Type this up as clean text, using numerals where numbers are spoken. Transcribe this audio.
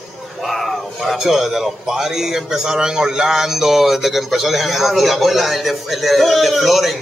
Wow. Macho, desde los parties que empezaron en Orlando, desde que empezó el género. Diablo, ¿te acuerdas? El de Floren.